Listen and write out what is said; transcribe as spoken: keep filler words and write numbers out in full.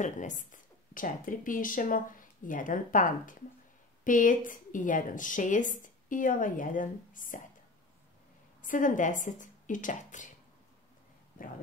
četrnaest. četiri pišemo, jedan pamtimo. pet i jedan šest i ova jedan sedam. sedamdeset četiri.